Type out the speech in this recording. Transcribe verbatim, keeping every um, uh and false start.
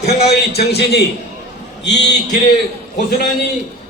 평화의 정신이 이 길에 고스란히.